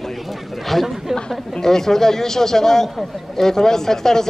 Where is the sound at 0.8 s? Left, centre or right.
Centre.